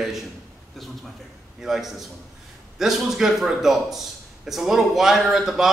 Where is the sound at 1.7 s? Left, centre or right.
Centre.